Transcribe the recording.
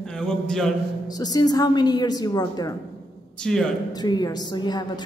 I work there. So since how many years you work there? 3 years. 3 years. So you have a